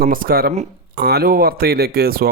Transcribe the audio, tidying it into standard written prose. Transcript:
നമസ്കാരം, ആലുവ വാർത്തയിലേക്ക്.